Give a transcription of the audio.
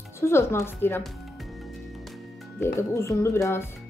Söz soruşmaq istəyirəm. Dəqiqə, bu uzundur biraz.